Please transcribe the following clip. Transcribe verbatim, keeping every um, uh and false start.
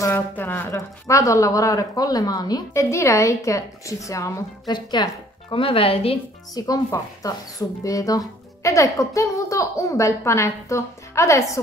Vai a ottenere. Vado a lavorare con le mani e direi che ci siamo, perché come vedi si compatta subito. Ed ecco ottenuto un bel panetto. Adesso